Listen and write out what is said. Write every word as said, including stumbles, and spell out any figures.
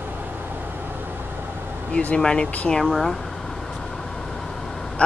Using my new camera.